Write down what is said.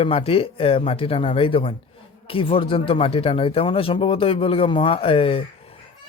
মাটি টানার। এই দেখুন কি পর্যন্ত মাটি টানা। এটা মনে হয় সম্ভবত ওই বলে মহা।